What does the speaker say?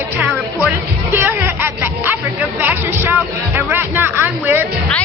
Town reporter, still here at the Africa Fashion Show, and right now I'm with...